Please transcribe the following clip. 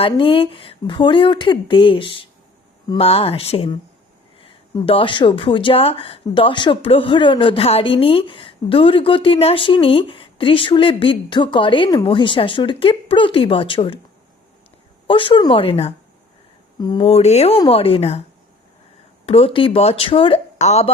গানে ভরে ওঠে দেশ। মা আসেন। দশভুজা দশ প্রহরণ ধারিণী দুর্গতি নাশিনী ত্রিশূলে বিদ্ধ করেন মহিষাসুরকে প্রতি বছর। অসুর মরে না, মরেও মরে না। প্রতি বছর আবার।